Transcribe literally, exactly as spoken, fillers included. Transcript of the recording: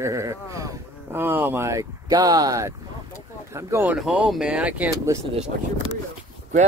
Oh, my God. I'm going home, man. I can't listen to this. Grab.